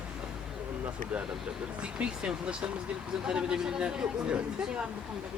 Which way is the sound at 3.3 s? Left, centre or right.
Centre.